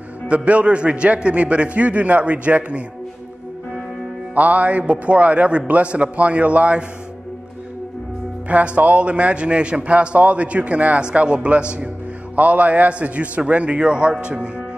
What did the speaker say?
The builders rejected me, but if you do not reject me, I will pour out every blessing upon your life, past all imagination, past all that you can ask. I will bless you. All I ask is you surrender your heart to me.